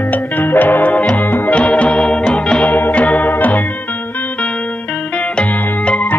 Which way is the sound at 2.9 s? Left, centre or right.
Left.